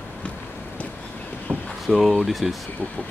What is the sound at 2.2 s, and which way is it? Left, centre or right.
Speech, centre.